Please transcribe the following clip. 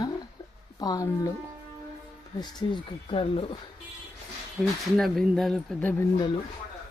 పాన్లు, prestige కుక్కర్లు, ఇవి చిన్న బిందెలు, పెద్ద బిందెలు.